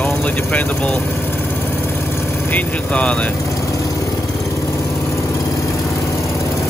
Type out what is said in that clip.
Only dependable engines on it.